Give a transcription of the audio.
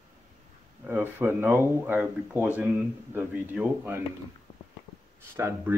For now, I'll be pausing the video and start.